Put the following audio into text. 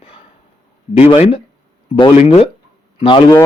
Devine bowling. నాలుగో.